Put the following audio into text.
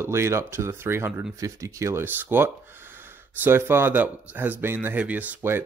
Lead up to the 350 kilo squat. So far that has been the heaviest weight.